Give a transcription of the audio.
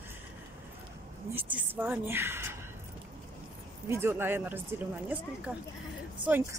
Вместе с вами. Видео, наверное, разделю на несколько. Сонька.